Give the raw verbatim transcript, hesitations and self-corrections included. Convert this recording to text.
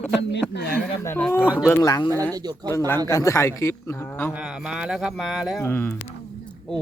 นั่นเม็ดเหงื่อนะครับนั่นนะ โอ้เบื้องหลังนะฮะเบื้องหลังการถ่ายคลิปนะครับเอา อ่ามาแล้วครับมาแล้ว อืม